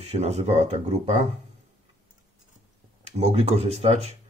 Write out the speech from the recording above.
Się nazywała ta grupa, mogli korzystać.